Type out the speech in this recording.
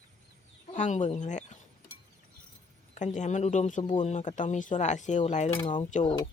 พังเบิ่งหั้นแหละ คันจะให้มันอุดมสมบูรณ์มันก็ต้องมีโซลาร์เซลล์ไหลลงหนองโจ